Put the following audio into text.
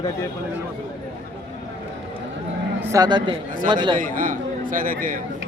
साधा ते मधलं. हा, साधा ते.